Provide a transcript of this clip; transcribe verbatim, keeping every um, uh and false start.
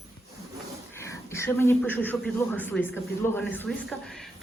І ще мені пишуть, що підлога слизька. Підлога не слизька.